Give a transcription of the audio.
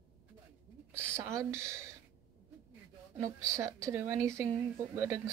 sad and upset to do anything but building.